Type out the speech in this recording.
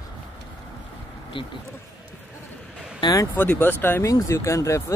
And for the bus timings, you can refer.